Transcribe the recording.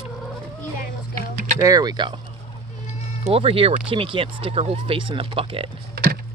These animals go. There we go. Go over here where Kimmy can't stick her whole face in the bucket.